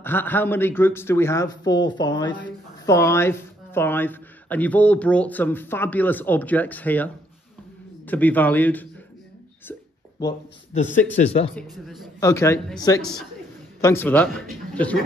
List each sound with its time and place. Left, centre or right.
0.0 s a woman's voice: centre
10.7 s a man's voice: left
11.5 s a man's voice: centre
12.2 s a woman's voice: centre